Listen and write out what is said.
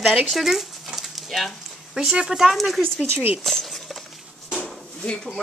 Diabetic sugar? Yeah. We should have put that in the crispy treats. Do you put more?